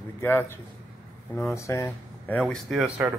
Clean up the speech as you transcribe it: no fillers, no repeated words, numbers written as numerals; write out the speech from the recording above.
We got you. You know what I'm saying? And we still certified.